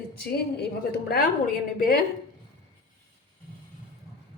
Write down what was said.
দিচ্ছি, এইভাবে তোমরা মুড়িয়ে নেবে।